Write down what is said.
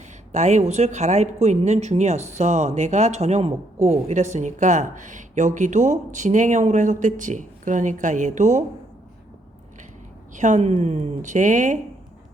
나의 옷을 갈아입고 있는 중이었어. 내가 저녁 먹고 이랬으니까 여기도 진행형으로 해석됐지. 그러니까 얘도 현재.